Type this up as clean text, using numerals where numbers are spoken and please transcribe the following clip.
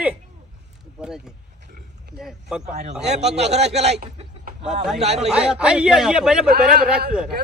ઉપર જ. લે. પગ એ પગ પાછળ રાખ પેલા. ટાઈમ લઈ જાય. હા, ઈએ બરાબર બરાબર રાખ.